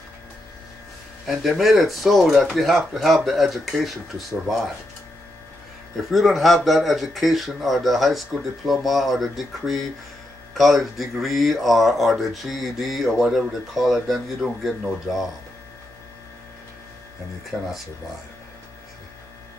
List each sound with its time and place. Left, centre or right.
1.2 s speech: centre
5.9 s speech: centre
17.5 s speech: right